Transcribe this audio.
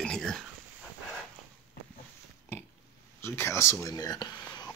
In here. There's a castle in there.